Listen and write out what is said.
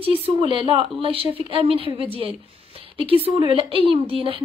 تيسول على، الله يشافيك، امين حبيبه ديالي، اللي كيسولوا على اي مدينة.